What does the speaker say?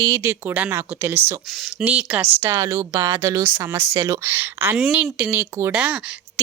ఇది కూడా నాకు తెలుసు. నీ కష్టాలు, బాధలు, సమస్యలు అన్నింటినీ కూడా.